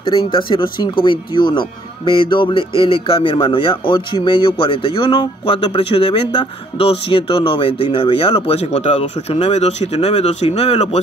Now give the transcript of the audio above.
300521 WLK, mi hermano, ya 8,5 41. ¿Cuánto precio de venta? 299, ya lo puedes encontrar 289, 279, 269, lo puedes